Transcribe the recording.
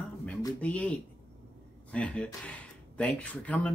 Remember the 8. Thanks for coming.